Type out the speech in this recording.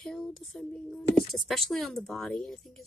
If I'm being honest, especially on the body, I think is